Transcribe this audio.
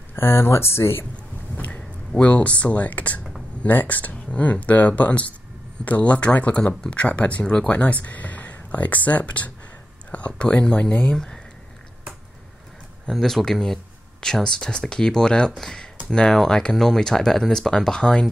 And let's see. We'll select next. The buttons, the left right click on the trackpad seems really quite nice. I accept. I'll put in my name. And this will give me a chance to test the keyboard out. Now, I can normally type better than this, but I'm behind.